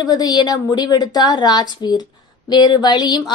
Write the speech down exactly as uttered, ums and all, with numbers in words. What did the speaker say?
என முடிவெடுத்தார் ராஜ்வீர். வேறு வழியும்.